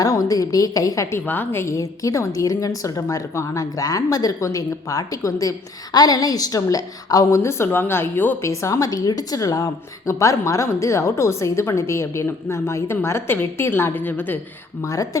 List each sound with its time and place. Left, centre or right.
0.0 s a woman's voice: left
1.2 s a woman's voice: left
1.6 s a woman's voice: left
8.4 s a woman's voice: left
14.8 s a woman's voice: left